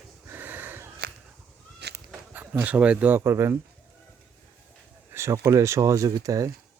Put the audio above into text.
আপনারা সবাই দোয়া করবেন, সকলের সহযোগিতায়।